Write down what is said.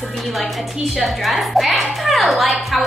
To be like a t-shirt dress. I actually kind of like how